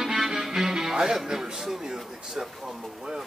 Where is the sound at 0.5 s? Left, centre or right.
Centre.